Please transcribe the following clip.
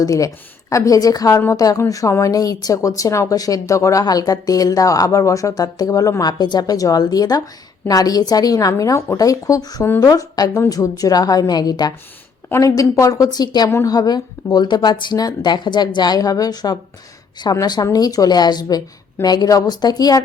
দিলে। আর ভেজে খাওয়ার মতো এখন সময় নেই, ইচ্ছে করছে না ওকে সেদ্ধ করো, হালকা তেল দাও আবার বসাও, তার থেকে ভালো মাপে চাপে জল দিয়ে দাও, নাড়িয়ে চাড়িয়ে নামিয়ে নাও, ওটাই খুব সুন্দর একদম ঝুরঝুরা হয় ম্যাগিটা। অনেকদিন পর করছি, কেমন হবে বলতে পারছি না, দেখা যাক যাই হবে সব সামনাসামনিই চলে আসবে ম্যাগির অবস্থা কি। আর।